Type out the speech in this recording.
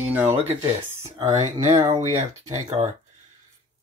You know, look at this. All right, now we have to take our